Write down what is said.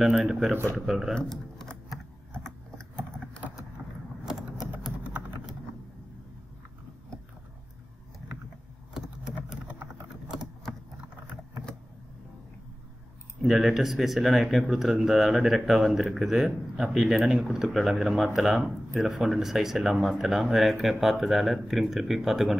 நான் இந்த பேரை போட்டுக்கொள்கிறேன். இந்த லெட்டர் ஸ்பேஸ் எல்லாம் நான் ஏற்கனவே கொடுத்துருந்ததால் டிரெக்டாக வந்திருக்குது. அப்படி இல்லைன்னா நீங்கள் கொடுத்துக்கொள்ளலாம். இதில் மாற்றலாம். இதில் ஃபோன் சைஸ் எல்லாம் மாற்றலாம். அதை ஏற்கனவே பார்த்ததால் திரும்பி திருப்பி பார்த்து கொண்டு.